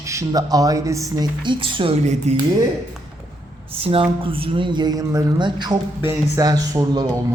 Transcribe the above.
Çıkışında ailesine ilk söylediği Sinan Kuzucu'nun yayınlarına çok benzer sorular olması.